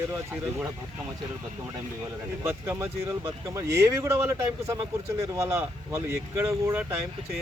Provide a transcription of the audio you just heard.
ఆ చీరలు కూడా బతుకమ్మ చీరలు బతుకమ్మ టైంలో ఇవ్వలేరు. బతుకమ్మ చీరలు, బతుకమ్మ ఏవి కూడా వాళ్ళ టైంకు సమకూర్చలేరు. వాళ్ళు ఎక్కడ కూడా టైంకు.